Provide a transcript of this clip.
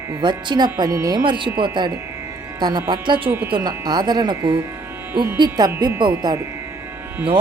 వచ్చిన పనినే మర్చిపోతాడు. తన పట్ల చూపుతున్న ఆదరణకు ఉబ్బి తబ్బిబ్బవుతాడు.